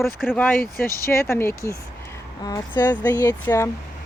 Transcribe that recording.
Розкриваються ще там якісь. Це, здається,